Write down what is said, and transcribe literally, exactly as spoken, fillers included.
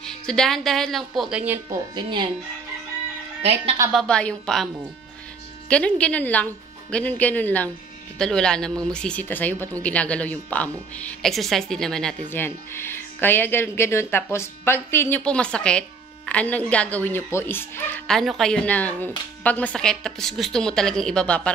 So, dahan-dahan lang po, ganyan po, ganyan. Kahit nakababa yung paa mo, ganun-ganun lang, ganun-ganun lang. Total, wala namang magsisita sa'yo, ba't mo ginagalaw yung paa mo? Exercise din naman natin yan. Kaya ganun, ganun. Tapos, pag feel nyo po masakit, anong gagawin nyo po is, ano kayo ng, pag masakit, tapos gusto mo talagang ibaba para